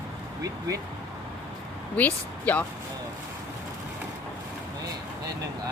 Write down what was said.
วิทวิท วิชเหรอ เออนี่ได้หนึ่ง